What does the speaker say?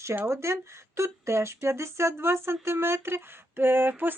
Ще один, тут теж 52 см. По